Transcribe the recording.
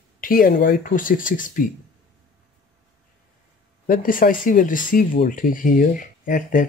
TNY266P. When this IC will receive voltage here at that